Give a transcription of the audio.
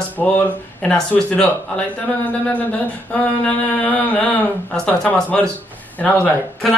Spoiler, and I switched it up. I like, I started talking about some others, and I was like, cause